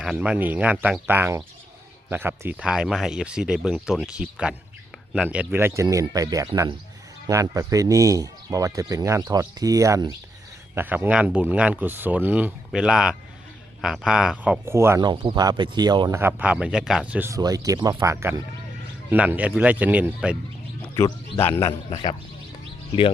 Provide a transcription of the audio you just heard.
หันมานี่งานต่างๆนะครับที่ทายมาให้ FC ได้เบิ่งต้นคลิปกัน นั่นแอดวิไลจะเน้นไปแบบนั้น งานประเพณีบ่ว่าจะเป็นงานทอดเทียนนะครับ งานบุญงานกุศล เวลาพาครอบครัวน้องผู้พาไปเที่ยวนะครับภาพบรรยากาศสวยๆเก็บมาฝากกัน นั่นแอดวิไลจะเน้นไปจุดด้านนั้นนะครับ เรื่อง